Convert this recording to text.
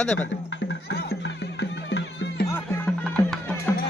ಬಂದೆ ಬಂದೆ.